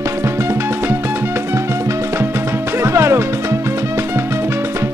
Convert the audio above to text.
Chipalo.